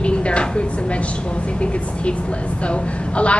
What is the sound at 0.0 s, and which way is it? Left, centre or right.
Vehicle, left.